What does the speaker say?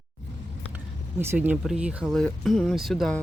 Ми сьогодні приїхали сюди.